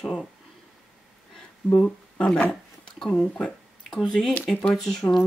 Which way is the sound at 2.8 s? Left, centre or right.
Centre.